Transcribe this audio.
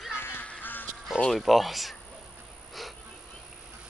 Holy balls.